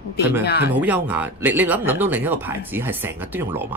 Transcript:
係咪好優雅？你諗唔諗到另一個牌子係成日都用羅馬？